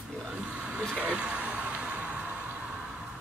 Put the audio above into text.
Hang on. I'm scared.